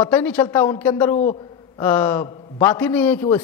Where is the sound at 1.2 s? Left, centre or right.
Left.